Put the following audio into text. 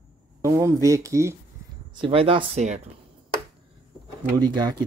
Então vamos ver aqui se vai dar certo. Vou ligar aqui.